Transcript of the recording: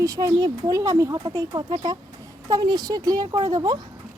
বিষয় নিয়ে বললামই হঠাৎ এই কথাটা, তো আমি নিশ্চয়ই ক্লিয়ার করে দেবো।